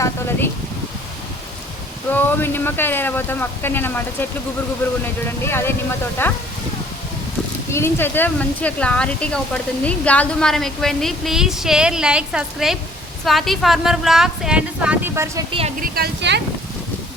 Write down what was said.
తాతోలది. ఓ మేము నిమ్మకాయలు ఏరబోతాం అక్కడనే అనమాట. చెట్లు గుబురు గుబురు ఉన్నాయి చూడండి, అదే నిమ్మ తోట. ఈ నుంచి అయితే మంచిగా క్లారిటీగా అవుపడుతుంది. గాలి దుమారం ఎక్కువైంది. Please share, like, subscribe Swathi farmer blogs and Swathi Barishetti agriculture.